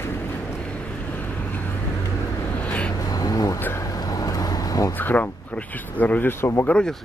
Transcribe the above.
Вот. Вот храм Рождества Богородицы.